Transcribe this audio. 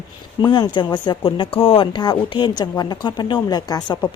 เมืองจังหวัดสกลนคร ท่าอุเทนจังหวัดนครพนม และกะ สปป.